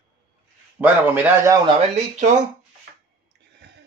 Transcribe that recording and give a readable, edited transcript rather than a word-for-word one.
Bueno, pues mirad, ya una vez listo.